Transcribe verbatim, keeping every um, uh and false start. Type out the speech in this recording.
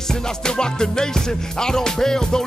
I still rock the nation. I don't bail though.